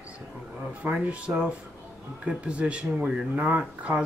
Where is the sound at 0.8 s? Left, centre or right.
Centre.